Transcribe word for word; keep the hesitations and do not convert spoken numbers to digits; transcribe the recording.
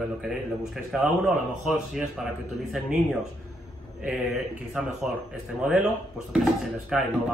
Lo que le busquéis cada uno. A lo mejor si es para que utilicen niños, eh, quizá mejor este modelo, puesto que si se les cae no va.